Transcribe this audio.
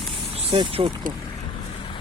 Все чітко.